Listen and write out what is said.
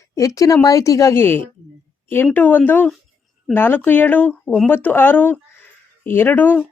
ಹೆಚ್ಚಿನ ಮಾಹಿತಿಗಾಗಿ 8147962.